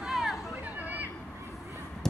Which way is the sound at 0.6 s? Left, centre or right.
Right.